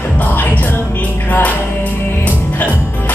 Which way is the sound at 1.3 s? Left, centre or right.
Left.